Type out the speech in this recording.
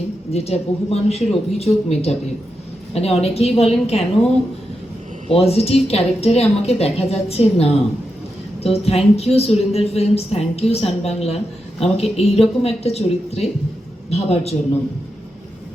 যেটা বহু মানুষের অভিযোগ মেটাবে। মানে অনেকেই বলেন কেন পজিটিভ ক্যারেক্টারে আমাকে দেখা যাচ্ছে না। তো thank you Surinder films, thank you Sun Bangla আমাকে এইরকম একটা চরিত্রে ভাবার জন্য।